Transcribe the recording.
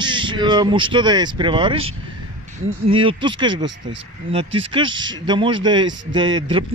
Мощта да я изпревариш, не отпускаш гъста. Натискаш да можеш да я дръпнеш.